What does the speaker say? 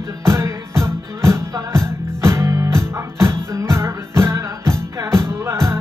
To face up to the facts. I'm tense and nervous and I can't relax.